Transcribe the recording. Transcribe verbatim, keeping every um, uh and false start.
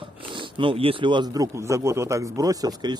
Ну, если у вас вдруг за год вот так сбросил, скорее